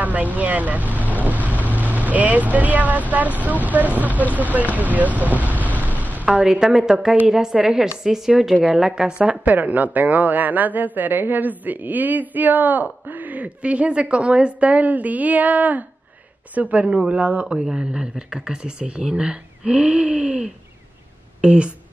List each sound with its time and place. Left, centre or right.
0.0 s speech: right
6.2 s speech: centre
9.2 s speech: right
17.6 s speech: centre